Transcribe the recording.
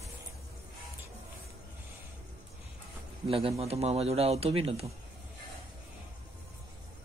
લગ્નમાં તો મામા જોડે આવતો બી નતો.